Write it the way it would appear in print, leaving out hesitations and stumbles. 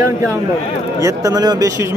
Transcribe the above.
Ham kam bor. 7 million 500.